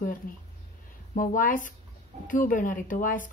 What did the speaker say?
स्क्वेअरने. मग वाय cube येणार इथं, वाय.